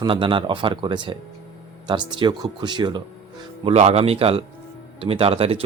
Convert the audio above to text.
সোনাদানার offer করেছে। তার স্ত্রীও খুব খুশি হলো, বলল আগামীকাল তুমি তাড়াতাড়ি।